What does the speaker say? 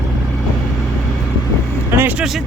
ಅಣ್ಣ, ಎಷ್ಟು ವರ್ಷದ?